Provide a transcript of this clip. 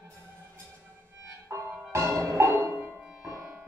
(no speech)